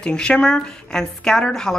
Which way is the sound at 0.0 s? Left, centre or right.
Centre.